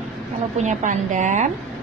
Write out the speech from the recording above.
Kalau punya pandan,